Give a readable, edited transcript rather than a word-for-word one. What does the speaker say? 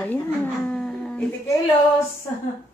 Ayan. 80 kilos.